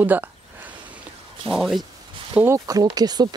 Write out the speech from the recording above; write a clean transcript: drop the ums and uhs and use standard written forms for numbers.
Da. Ovaj luk je super.